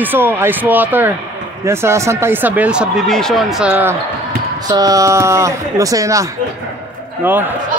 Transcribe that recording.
Piso, ice water. Yan sa Santa Isabel Subdivision sa Lucena. No?